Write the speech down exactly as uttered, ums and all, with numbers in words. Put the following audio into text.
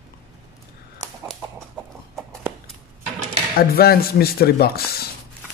Advanced Mystery Box.